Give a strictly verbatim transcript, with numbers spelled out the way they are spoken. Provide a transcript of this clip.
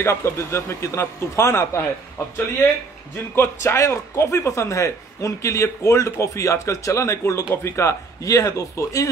आपका बिजनेस में कितना तूफान आता है। अब चलिए, जिनको चाय और कॉफी पसंद है उनके लिए कोल्ड कॉफी, आजकल चलन है कोल्ड कॉफी का, ये है दोस्तों। इन।